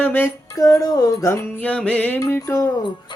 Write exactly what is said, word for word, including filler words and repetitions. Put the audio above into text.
ఎక్కడో గమ్యమేమిటో.